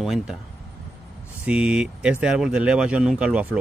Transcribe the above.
No entra. Si este árbol de levas yo nunca lo aflojé.